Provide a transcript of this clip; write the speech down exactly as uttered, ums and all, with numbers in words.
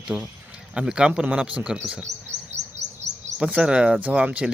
आम्ही काम पण मनापासून करतो सर. पण सर, जेव्हा आमचे.